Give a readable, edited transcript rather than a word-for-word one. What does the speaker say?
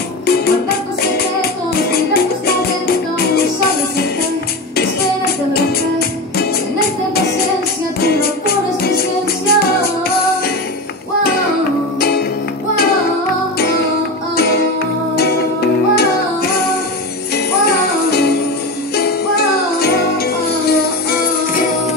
Guardar tus secretos, cuidar tus momentos, abrazarte, esperarte, adorarte, tenerte paciencia, tu locura es mi ciencia. Wow, wow, wow, wow, wow, wow.